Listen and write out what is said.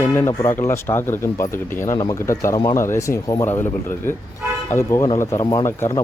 என்னென்ன புறாக்கள்லாம் ஸ்டாக் இருக்குதுன்னு பார்த்துக்கிட்டிங்கன்னா, நம்மக்கிட்ட தரமான racing Homer available இருக்குது. அது போக நல்ல தரமான கர்ண.